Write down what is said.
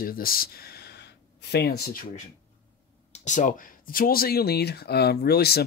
This fan situation. So the tools that you'll need, really simple.